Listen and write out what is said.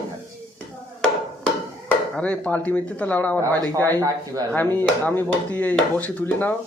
আরে পাল্টি মেরতে তাহলে আমার ভয় লাগছে। আমি বলতি এই বসে তুলে নাও।